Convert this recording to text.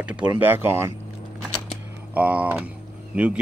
To put them back on. New.